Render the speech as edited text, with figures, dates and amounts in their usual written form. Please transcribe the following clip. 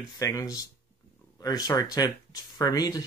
Things, or sorry, for me to